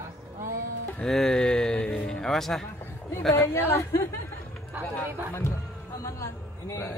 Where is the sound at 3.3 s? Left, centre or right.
Left.